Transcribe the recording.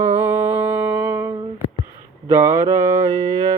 দাঁড়ায়।